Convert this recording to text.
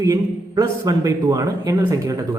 N plus 1/2 ആണ് എണ്ണൽ സംഖ്യകളുടെ തുക.